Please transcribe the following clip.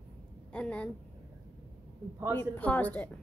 And then we paused it.